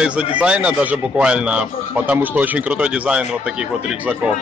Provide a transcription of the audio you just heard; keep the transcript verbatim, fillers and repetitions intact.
Из-за дизайна даже буквально, потому что очень крутой дизайн вот таких вот рюкзаков.